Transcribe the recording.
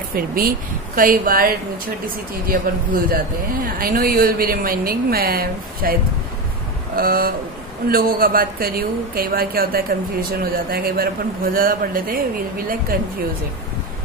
फिर भी कई बार छोटी सी चीज़ें अपन भूल जाते हैं। I know you will be reminding, मैं शायद उन लोगों का बात कर रही हूँ। कई बार क्या होता है, कंफ्यूजन हो जाता है, कई बार अपन बहुत ज़्यादा पढ़ लेते हैं, will be like confusing.